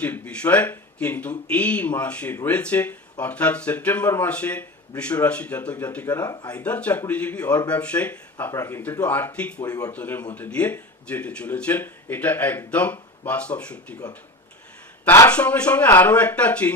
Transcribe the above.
বিষয় কিন্তু এই মাসে রয়েছে, অর্থাৎ সেপ্টেম্বর মাসে বৃষরাশি জাতক জাতিকারা আইদার চাকরিজীবী অর ব্যবসায়ী, আপনারা কিন্তু একটু আর্থিক পরিবর্তনের মধ্যে দিয়ে যেতে চলেছেন। এটা একদম বাস্তব সত্যি কথা। তার সঙ্গে সঙ্গে আরো একটা।